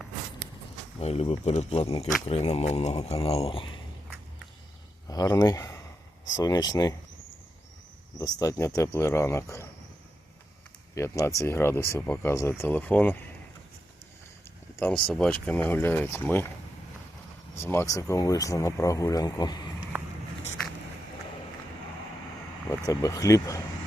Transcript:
Мої любі передплатники україномовного каналу. Гарний, сонячний, достатньо теплий ранок. 15 градусів показує телефон. Там з собачками гуляють. Ми з Максиком вийшли на прогулянку. В тебе хліб.